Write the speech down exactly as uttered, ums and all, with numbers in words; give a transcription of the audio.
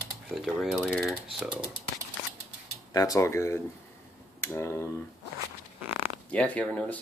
for the derailleur, so that's all good. Um, yeah, if you ever notice